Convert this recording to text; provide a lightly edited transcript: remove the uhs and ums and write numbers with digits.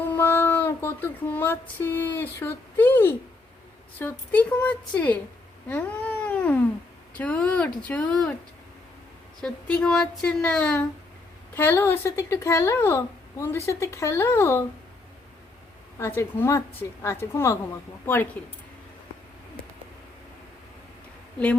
মা কত ঘুমাচ্ছে, সত্যি সত্যি ঘুমাচ্ছে। ঝুট ঝুট, সত্যি ঘুমাচ্ছে না। খেলো ওর সাথে, একটু খেলো, বন্ধুর সাথে খেলো। আচ্ছা ঘুমাচ্ছে, আচ্ছা ঘুমা ঘুমা ঘুমা, পরে খেলো। লেমন।